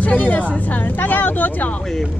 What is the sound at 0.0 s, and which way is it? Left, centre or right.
Speech, left.